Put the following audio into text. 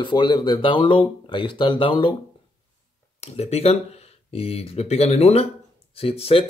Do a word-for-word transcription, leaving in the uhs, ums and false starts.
El folder de download, ahí está el download. Le pican y le pican en una, ¿sí? Z.